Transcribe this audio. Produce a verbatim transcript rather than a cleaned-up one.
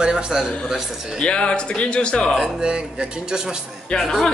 張りました、私たち。いやー、ちょっと緊張したわ。全然、いや、緊張しましたね。いや、な。